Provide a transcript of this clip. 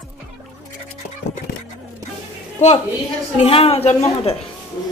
ক'ত? নিহা জন্ম হওঁতে।